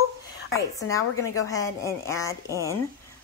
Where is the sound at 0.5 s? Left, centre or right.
Centre.